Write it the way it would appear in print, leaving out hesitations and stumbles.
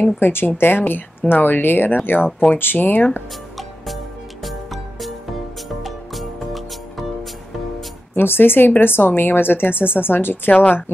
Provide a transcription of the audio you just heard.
No cantinho interno, na olheira e ó, pontinha. Não sei se é impressão minha, mas eu tenho a sensação de que ela